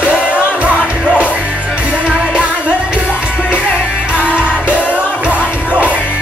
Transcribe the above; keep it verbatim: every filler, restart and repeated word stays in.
Yeah, rock and roll. So put another dime in the jukebox, baby. I love rock and roll.